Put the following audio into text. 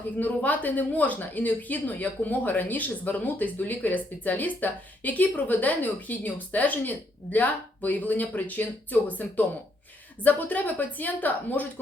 Ігнорувати не можна і необхідно якомога раніше звернутись до лікаря-спеціаліста, який проведе необхідні обстеження для виявлення причин цього симптому. За потреби пацієнта можуть